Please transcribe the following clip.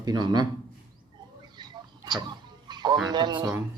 พี่น้องเนาะ ครับ ผมเน้น 5 กับ 2